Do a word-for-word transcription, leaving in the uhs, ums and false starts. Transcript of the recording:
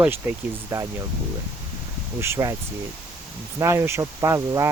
Такі здання були у Швеції. Знаю, що палац.